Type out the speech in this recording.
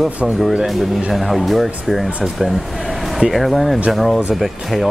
Have flown Garuda Indonesia and how your experience has been. The airline in general is a bit chaotic.